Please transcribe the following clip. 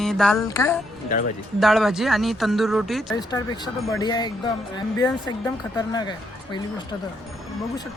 दाल काय? डाळ भाजी. डाळ भाजी आणि तंदूर रोटी. फाईव्ह स्टारपेक्षा तर बढिया आहे एकदम. ॲम्बियन्स एकदम खतरनाक आहे. पहिली गोष्ट तर बघू शकता.